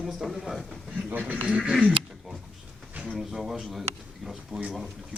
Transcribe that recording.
Моста немає. Завтра вже закінчується конкурс. Що ви не зауважили, якраз по Івано-Франківську.